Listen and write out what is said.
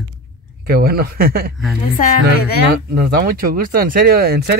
Qué bueno. Esa era la idea. Nos da mucho gusto, en serio, en serio.